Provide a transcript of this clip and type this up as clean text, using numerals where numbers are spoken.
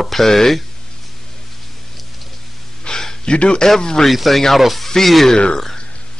Pay. You do everything out of fear.